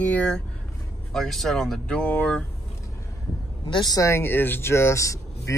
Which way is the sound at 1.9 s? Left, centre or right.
Centre.